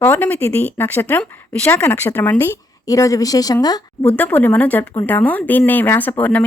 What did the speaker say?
పౌర్ణమి తిథి, నక్షత్రం విశాఖ నక్షత్రం అండి. ఈరోజు విశేషంగా బుద్ధ పూర్ణిమను జరుపుకుంటాము. దీన్నే వ్యాస పౌర్ణమి.